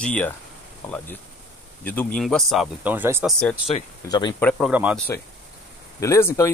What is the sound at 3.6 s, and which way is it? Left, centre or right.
Speech, left.